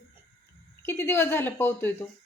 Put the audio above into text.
किती दिवस झालं पवतोय तो?